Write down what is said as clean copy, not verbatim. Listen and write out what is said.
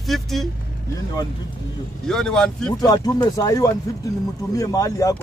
50. Hii ni 150 hiyo. Hiyo ni 150. Mtu atume saa hii 150 nimtumie mahali yako.